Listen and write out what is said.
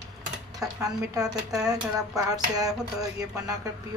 थकान मिटा देता है। अगर आप बाहर से आए हो तो ये बनाकर पियो।